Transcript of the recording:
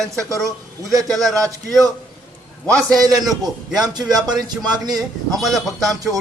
त्यांचं करो, उद्या त्याला राजकीय वास यायला नको, ही आमची व्यापाऱ्यांची मागणी आहे. आम्हाला फक्त आमचे.